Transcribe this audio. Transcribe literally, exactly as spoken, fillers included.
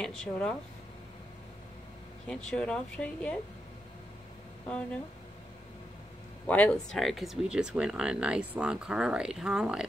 Can't show it off. Can't show it off right yet. Oh no. Lila's tired because we just went on a nice long car ride, huh, Lila?